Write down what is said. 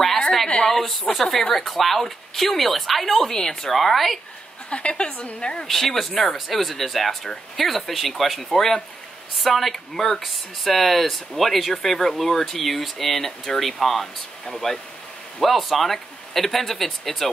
Grass that grows? What's her favorite cloud? Cumulus. I know the answer, all right? I was nervous. She was nervous. It was a disaster. Here's a fishing question for you. Sonic Mercs says, what is your favorite lure to use in dirty ponds? Have a bite. Well, Sonic, it depends if it's a